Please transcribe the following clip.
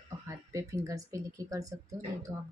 हाथ पे फिंगर्स पे लेके कर सकते हो, नहीं तो आप।